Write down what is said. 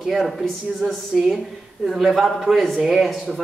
Quero precisa ser levado para o exército.